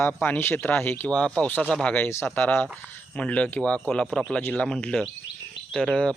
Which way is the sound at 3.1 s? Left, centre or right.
Left.